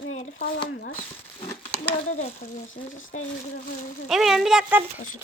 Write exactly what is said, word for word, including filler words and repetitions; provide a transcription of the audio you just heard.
Neyli falan var. Burada da yapabilirsiniz. İsterseniz yapabilirsiniz. Emirhan, bir dakika.